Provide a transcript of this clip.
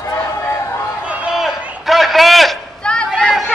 Divest!